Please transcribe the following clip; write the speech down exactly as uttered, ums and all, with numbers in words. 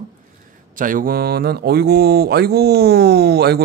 자, 요거는 어이구, 아이고, 아이고.